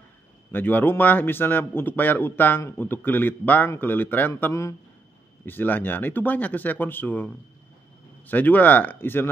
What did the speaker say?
Ngejual rumah misalnya untuk bayar utang, untuk kelilit bank, kelilit renten istilahnya. Nah, itu banyak yang saya konsul. Saya juga istilahnya.